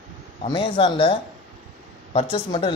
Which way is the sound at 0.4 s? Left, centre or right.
Centre.